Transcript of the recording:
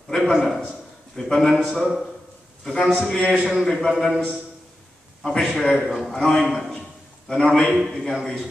Repentance. Repentance, reconciliation, repentance, അഭിഷേകം, anointment. Then only we can reach.